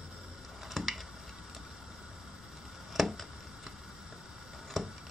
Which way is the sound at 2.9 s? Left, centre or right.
Centre.